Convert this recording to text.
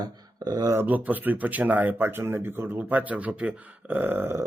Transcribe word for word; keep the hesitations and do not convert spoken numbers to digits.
е, блокпосту і починає пальцем на бік лупатися, в жопі. Е,